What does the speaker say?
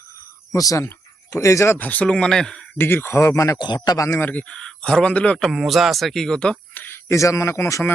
বুঝছেন? তো এই জায়গাত ভাবছিলাম মানে ডিগির ঘর, মানে ঘরটা বান্ধিম আর কি। ঘর বান্ধিলেও একটা মজা আছে কি কত, এই জায়গাত মানে কোনো সময়।